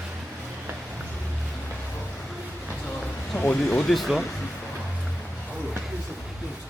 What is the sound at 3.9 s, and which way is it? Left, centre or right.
Speech, centre.